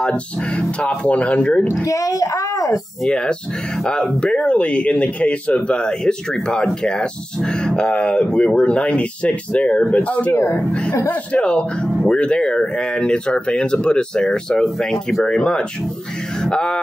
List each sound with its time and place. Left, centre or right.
0.0 s speech: centre
1.7 s a child's voice: left
3.0 s speech: centre
10.3 s a child's voice: left
11.4 s speech: centre